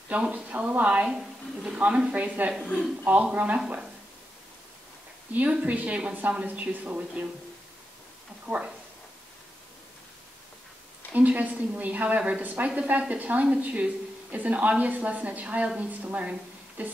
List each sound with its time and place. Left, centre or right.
0.1 s a woman's voice: right
1.0 s a woman's voice: centre
5.3 s a woman's voice: centre
8.5 s a woman's voice: centre
11.1 s a woman's voice: right